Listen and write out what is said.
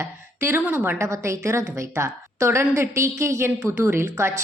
திருமண மண்டபத்தை திறந்து வைத்தார். தொடர்ந்து TKN புதூரில் கட்சி